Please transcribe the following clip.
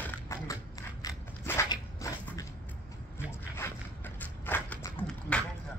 3, 1. Good, good. Long time.